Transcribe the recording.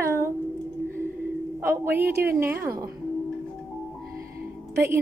Oh, what are you doing now? But you